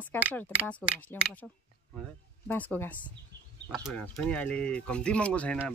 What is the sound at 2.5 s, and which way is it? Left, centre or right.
Speech, centre.